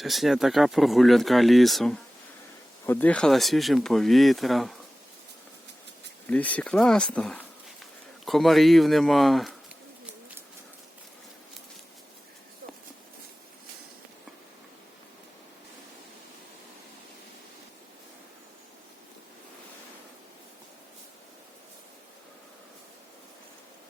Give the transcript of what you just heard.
Це сьогодні така прогулянка лісом. Подихала свіжим повітрям. В лісі класно. Комарів нема.